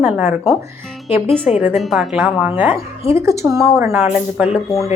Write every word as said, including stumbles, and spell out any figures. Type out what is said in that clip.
நல்லாயிருக்கும். எப்படி செய்கிறதுன்னு பார்க்கலாம் வாங்க. இதுக்கு சும்மா ஒரு நாலஞ்சு பல் பூண்டு.